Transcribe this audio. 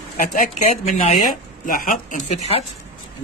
اتاكد من هاي، لاحظ انفتحت.